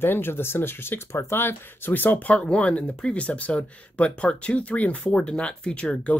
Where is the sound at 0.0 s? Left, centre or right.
Left.